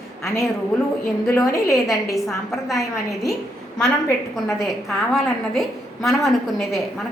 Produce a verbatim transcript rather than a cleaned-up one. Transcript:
అనే రూలు ఎందులోని లేదండి. సాంప్రదాయం అనేది మనం పెట్టుకున్నదే, కావాలన్నది మనం అనుకున్నదే. మన.